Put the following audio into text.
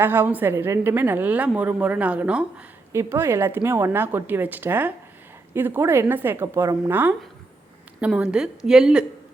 மிளகாவும் சரி, ரெண்டுமே நல்லா மொறு மொறுன்னு ஆகணும். இப்போ எல்லாத்தையுமே ஒன்றா கொட்டி வச்சுட்டேன். இது கூட என்ன சேர்க்க போகிறோம்னா, நம்ம வந்து எள்.